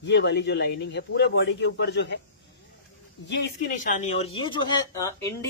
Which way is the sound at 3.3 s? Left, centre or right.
Left.